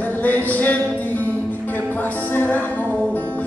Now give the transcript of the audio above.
Delle genti che passeranno.